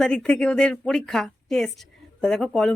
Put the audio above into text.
তারিখ থেকে ওদের পরীক্ষা, টেস্ট। তো দেখো কলম।